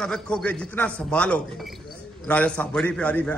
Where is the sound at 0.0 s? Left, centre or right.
Centre.